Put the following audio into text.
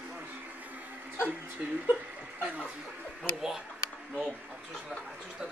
2-2 penalty. No what? No, I just had.